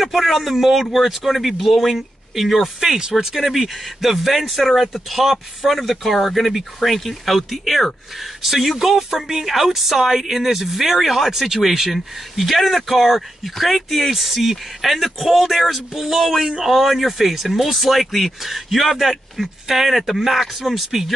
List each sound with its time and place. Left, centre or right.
0.0 s a man's voice: centre
0.9 s speech: centre
3.0 s speech: centre
3.3 s speech: centre
8.8 s speech: centre
11.9 s speech: centre